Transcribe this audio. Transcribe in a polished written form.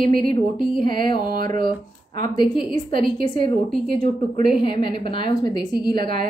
ये मेरी रोटी है और आप देखिए इस तरीके से रोटी के जो टुकड़े हैं मैंने बनाए, उसमें देसी घी लगाया।